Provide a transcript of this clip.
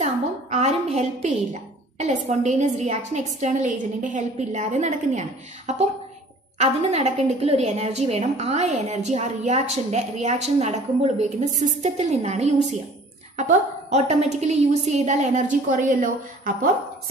ആകുമ്പം ആരും ഹെൽപ്പ് ചെയ്യില്ല, അല്ലെ? Spontaneous reaction external ഏജന്റിന്റെ help ഇല്ലാതെ നടക്കുന്നതാണ്. അപ്പം അതിന് നടക്കണ്ടെങ്കിൽ ഒരു എനർജി വേണം. ആ എനർജി ആ റിയാക്ഷൻ നടക്കുമ്പോൾ ഉപയോഗിക്കുന്ന സിസ്റ്റത്തിൽ നിന്നാണ് യൂസ് ചെയ്യുക. അപ്പോൾ ഓട്ടോമാറ്റിക്കലി യൂസ് ചെയ്താൽ എനർജി കുറയല്ലോ. അപ്പോൾ